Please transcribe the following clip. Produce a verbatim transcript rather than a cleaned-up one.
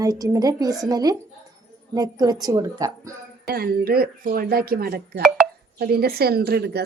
നൈറ്റിന്റെ പീസുമേൽ neck വെച്ച് കൊടുക്കാം. രണ്ട് ഫോൾഡാക്കി മടക്കുക. അപ്പോൾ അതിന്റെ സെൻറ്റർ എടുക്കുക.